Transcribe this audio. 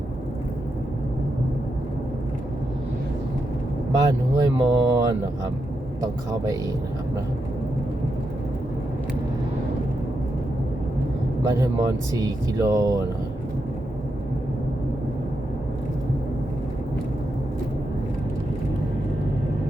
บ้านห้วยมอนนะครับ ต้องเข้าไปอีกนะครับนะ บ้านห้วยมอน4 กิโลนะ